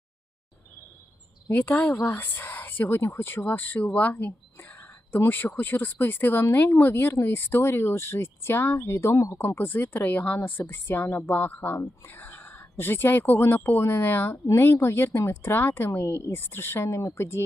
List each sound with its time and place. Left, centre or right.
1.5 s speech: left
5.5 s speech: left